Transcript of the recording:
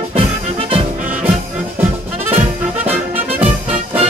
(no speech)